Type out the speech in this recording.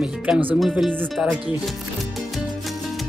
Mexicano, estoy muy feliz de estar aquí.